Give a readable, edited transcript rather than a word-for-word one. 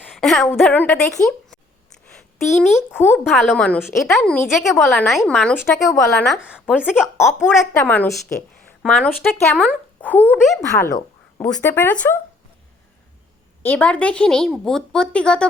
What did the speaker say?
হ্যাঁ, উদাহরণটা দেখি। তিনি খুব ভালো মানুষ, এটা নিজেকে বলা নাই, মানুষটাকেও বলা না, বলছে কি অপর একটা মানুষকে। মানুষটা কেমন? খুবই ভালো। বুঝতে পেরেছো? এবার দেখে নিই ব্যুৎপত্তিগত।